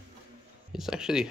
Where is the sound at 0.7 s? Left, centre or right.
Centre.